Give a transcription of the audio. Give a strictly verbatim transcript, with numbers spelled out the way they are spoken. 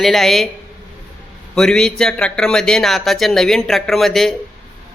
आलेला आहे. पूर्वीच्या ट्रॅक्टरमध्ये आणि आताच्या नवीन ट्रॅक्टरमध्ये.